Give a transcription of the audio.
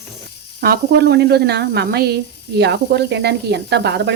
ఆకుకూరలు వండిన రోజున మా అమ్మాయి ఈ ఆకుకూరలు తినడానికి ఎంత బాధపడి.